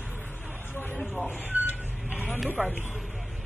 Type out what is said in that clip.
And look at it.